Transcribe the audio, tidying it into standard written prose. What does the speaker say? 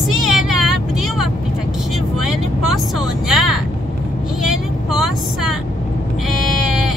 Se ele abrir o aplicativo, ele possa olhar e ele possa